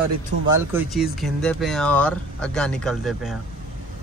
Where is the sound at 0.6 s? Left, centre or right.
Centre.